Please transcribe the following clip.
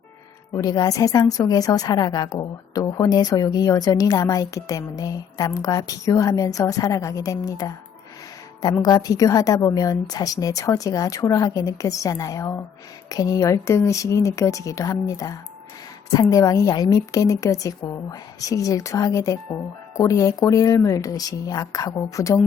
우리가 세상 속에서 살아가고 또 혼의 소욕이 여전히 남아있기 때문에 남과 비교하면서 살아가게 됩니다. 남과 비교하다 보면 자신의 처지가 초라하게 느껴지잖아요. 괜히 열등의식이 느껴지기도 합니다. 상대방이 얄밉게 느껴지고 시기 질투하게 되고 꼬리에 꼬리를 물듯이 악하고 부정.